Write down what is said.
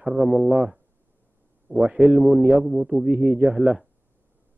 حرم الله، وحلم يضبط به جهله.